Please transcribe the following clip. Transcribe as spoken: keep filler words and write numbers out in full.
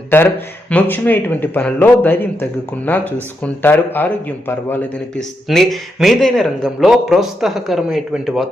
ఉంటారు. ముఖ్యమైనటువంటి పనుల్లో ధైర్యం తగ్గకుండా చూసుకుంటారు. ఆరోగ్యం పర్వాలేదనిపిస్తుంది. మీదైన రంగంలో ప్రోత్సాహకరమైనటువంటి.